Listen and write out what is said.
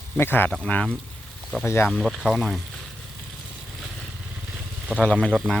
ไม่ขาดดอกน้ำก็พยายามลดเขาหน่อย เพราะถ้าเราไม่ลดน้ำ